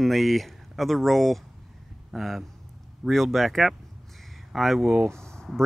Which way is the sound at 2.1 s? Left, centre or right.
Centre.